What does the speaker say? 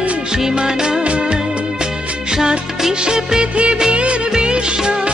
সীমানায়, সাত পিসে পৃথিবীর বিশ্ব।